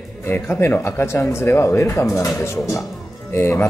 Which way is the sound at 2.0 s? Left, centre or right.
Left.